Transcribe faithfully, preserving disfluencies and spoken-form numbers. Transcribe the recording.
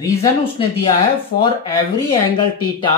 Reason उसने दिया है, for every angle theta.